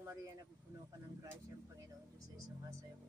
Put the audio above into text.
Maria, napupuno ka ng grasya, ang Panginoong Diyos ay sumasaiyo.